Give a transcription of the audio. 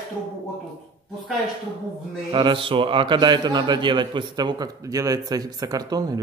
Трубу отут. Пускаєш трубу вниз. Хорошо. А когда это надо делать? После того, как делается гипсокартон или